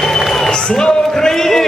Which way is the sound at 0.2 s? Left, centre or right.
Centre.